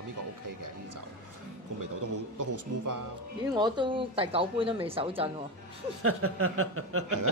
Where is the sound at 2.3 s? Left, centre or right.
Right.